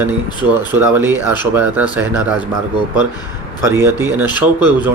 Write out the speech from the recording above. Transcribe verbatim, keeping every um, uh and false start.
સુરાવલી આ શોભાયાત્રા શહેરના રાજમાર્ગો ઉપર ફરી હતી અને સૌ કોઈ ઉજવણી.